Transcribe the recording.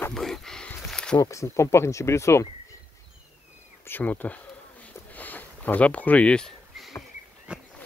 О, кстати, пахнет чабрецом. Почему-то. А запах уже есть.